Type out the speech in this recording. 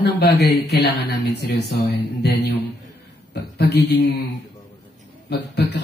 Ng bagay kailangan namin seryosohin. And then yung pagiging pagkaka